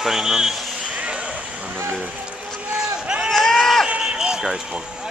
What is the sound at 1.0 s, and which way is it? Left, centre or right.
Vehicle, right.